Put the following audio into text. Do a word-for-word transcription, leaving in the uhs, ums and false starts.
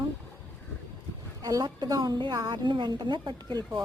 అలర్ట్గా ఉండి ఆరిన వెంటనే పట్టుకెళ్ళిపోవాలి.